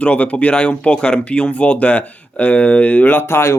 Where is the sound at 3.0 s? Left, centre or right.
Left.